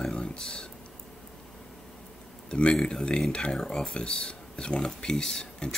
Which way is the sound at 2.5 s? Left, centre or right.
Left.